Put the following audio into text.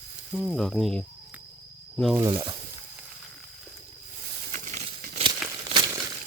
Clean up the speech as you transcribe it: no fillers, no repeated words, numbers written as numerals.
ดอกนี้ เน่าแล้วล่ะ